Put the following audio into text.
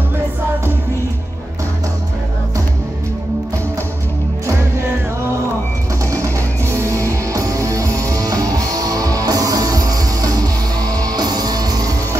A vivir. Qué miedo.